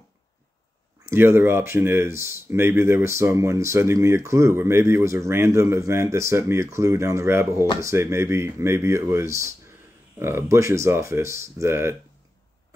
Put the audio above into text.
The other option is maybe there was someone sending me a clue, or maybe it was a random event that sent me a clue down the rabbit hole to say maybe it was Bush's office that